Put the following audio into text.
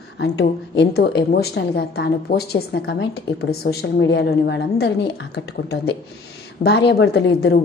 అంటూ ఎంతో ఎమోషనల్గా తాను పోస్ట్ చేసిన కమెంట్ ఇప్పుడు సోషల్ మీడియాలోని వాళ్ళందరినీ ఆకట్టుకుంటోంది. భార్యాభర్తలు ఇద్దరు.